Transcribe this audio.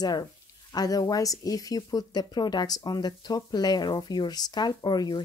Otherwise, if you put the products on the top layer of your scalp or your